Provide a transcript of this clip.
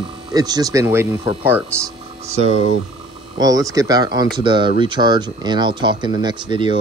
It's just been waiting for parts. So, well, let's get back onto the recharge, and I'll talk in the next video.